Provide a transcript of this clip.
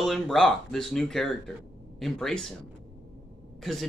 In Brock, this new character. Embrace him. Because it